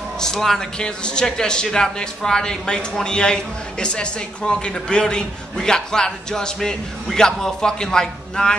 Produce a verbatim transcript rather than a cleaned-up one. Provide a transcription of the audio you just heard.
Salina, Kansas. Check that shit out next Friday, May twenty-eighth. It's S A Crunk in the building. We got Cloud Adjustment. We got motherfucking like nine.